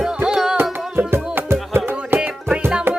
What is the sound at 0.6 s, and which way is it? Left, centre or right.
Music, right.